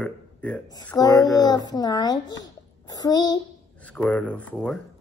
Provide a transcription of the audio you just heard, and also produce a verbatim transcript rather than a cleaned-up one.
Yeah. Square root of nine, three. Square root of four.